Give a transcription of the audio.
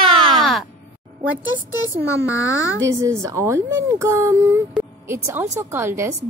What is this, Mama? This is almond gum. It's also called as